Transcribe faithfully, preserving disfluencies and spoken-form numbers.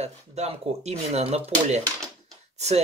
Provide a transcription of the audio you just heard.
Дамку именно на поле С.